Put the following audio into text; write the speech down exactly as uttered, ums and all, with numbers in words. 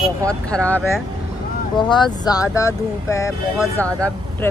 बहुत ख़राब है, बहुत ज़्यादा धूप है, बहुत ज़्यादा।